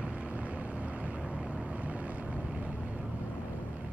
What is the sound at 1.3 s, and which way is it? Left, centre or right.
Boat, right.